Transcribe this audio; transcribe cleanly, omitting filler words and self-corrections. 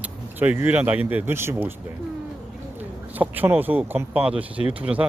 저희 유일한 낙인데 눈치 좀 보고 있습니다. 석촌호수 건빵 아저씨 제 유튜브 좀 사랑.